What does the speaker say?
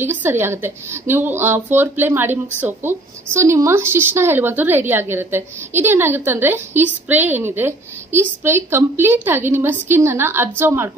ಸರಿಯಾಗುತ್ತೆ. ನೀವು four play ಮಾಡಿ ಮುಗಿಸೋಕು so ನಿಮ್ಮ ಶಿಶ್ನ ಹೇಳುವಂತದ್ದು ರೆಡಿ ಆಗಿರುತ್ತೆ. ಇದೇನಾಗುತ್ತೆ ಅಂದ್ರೆ ಈ ಸ್ಪ್ರೇ ಏನಿದೆ, ಈ ಸ್ಪ್ರೇ ಕಂಪ್ಲೀಟ್ ಆಗಿ ನಿಮ್ಮ ಸ್ಕಿನ್ ಅನ್ನ ಅಬ್ಸರ್ವ್ ಮಾಡ್ಕೊಂಡು.